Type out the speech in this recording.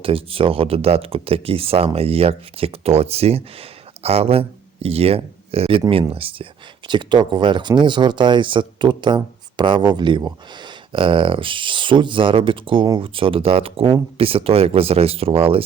Цього додатку такий самий, як в Тіктоці, але є відмінності. В TikTok вверх-вниз гортається, тут вправо-вліво. Суть заробітку цього додатку: після того, як ви зареєструвалися,